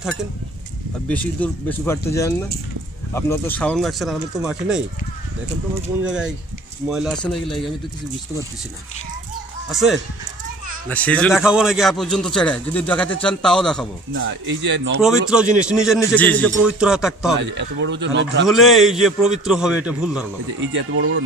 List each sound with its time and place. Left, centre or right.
0.0 s a man's voice: centre
6.0 s a man's voice: centre
9.7 s a man's voice: centre
14.1 s a man's voice: right
15.0 s a man's voice: centre
17.4 s a man's voice: right
18.5 s a man's voice: centre
20.6 s a man's voice: right